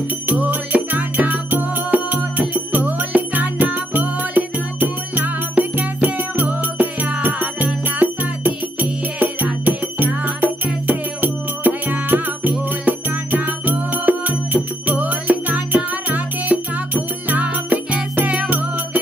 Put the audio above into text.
बोल कान्हा बोल, बोल कान्हा बोल, तू गुलाम कैसे हो गया, बिना शादी किए राधे श्याम कैसे हो गया। बोल कान्हा बोल, बोल कान्हा राधे का गुलाम कैसे हो गया।